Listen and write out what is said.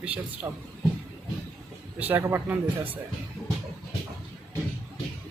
Official stop Visakhapatnam తీసేస్తాయి.